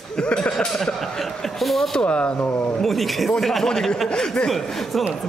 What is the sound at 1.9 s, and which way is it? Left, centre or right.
Speech, left.